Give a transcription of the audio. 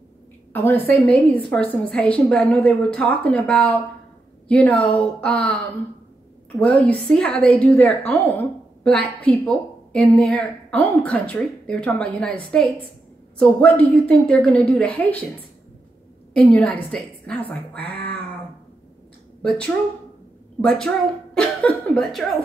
I want to say maybe this person was Haitian, but I know they were talking about, you know, well, you see how they do their own black people in their own country. They were talking about United States. So what do you think they're going to do to Haitians in the United States? And I was like, wow. But true, but true, but true.